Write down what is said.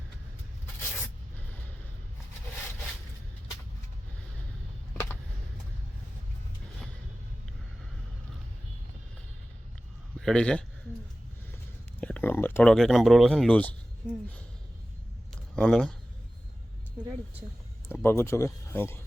Ready છે? એક number, થોડોક એક નંબર ઓલો છે ને લૂઝ. વાંધો નહીં. રેડી જ છે. પગ ઊંચો કે અહીંથી.